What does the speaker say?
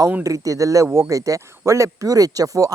ಅವನ ರೀತಿಯಲ್ಲೇ ಹೋಗೈತೆ. ಒಳ್ಳೆ ಪ್ಯೂರ್ HF.